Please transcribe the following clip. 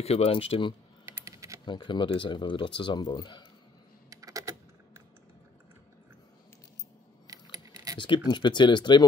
Übereinstimmen. Dann können wir das einfach wieder zusammenbauen. Es gibt ein spezielles Dremel.